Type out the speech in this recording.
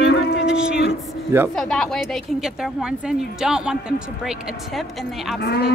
Maneuver through the chutes. Yep. So that way they can get their horns in. You don't want them to break a tip, and they absolutely